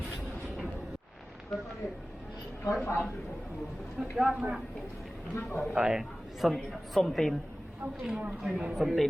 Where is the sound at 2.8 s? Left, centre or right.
Left.